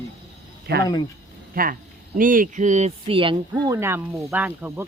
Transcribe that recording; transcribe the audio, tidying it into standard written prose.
ค่ะ กำลังหนึ่ง ค่ะ นี่คือเสียงผู้นำหมู่บ้านของพวก